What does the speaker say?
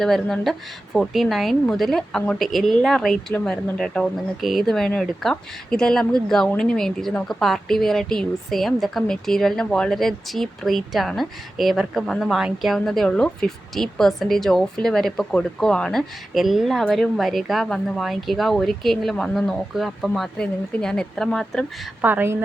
വരുന്നുണ്ട്. 49 മുതൽ അങ്ങോട്ട് എല്ലാ റേറ്റിലും വരുന്നുണ്ട് കേട്ടോ. നിങ്ങൾക്ക് ഏത് വേണോ എടുക്കാം. ഇതെല്ലാം നമുക്ക് ഗൗണിന് വേണ്ടിയിട്ട് നമുക്ക് പാർട്ടി വെയറായിട്ട് യൂസ് ചെയ്യാം. ഇതൊക്കെ മെറ്റീരിയലിന് വളരെ ചീപ്പ് റേറ്റാണ്. ഏവർക്കും വന്ന് വാങ്ങിക്കാവുന്നതേ ഉള്ളൂ. 50% ഓഫിൽ വരെ ഇപ്പോൾ കൊടുക്കുവാണ്. എല്ലാവരും വരിക, വന്ന് വാങ്ങിക്കുക, ഒരിക്കലെങ്കിലും വന്ന് നോക്കുക. അപ്പം മാത്രമേ നിങ്ങൾക്ക് ഞാൻ എത്രമാത്രം പറയുന്ന.